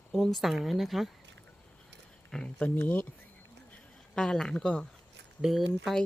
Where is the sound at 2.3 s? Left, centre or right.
Centre.